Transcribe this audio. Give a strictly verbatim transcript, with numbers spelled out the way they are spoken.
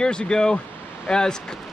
Years ago as